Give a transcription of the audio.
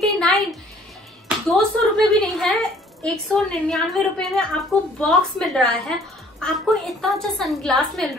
200 रुपए भी नहीं है, 199 रुपए में आपको बॉक्स मिल रहा है, आपको इतना अच्छा सनग्लास मिल।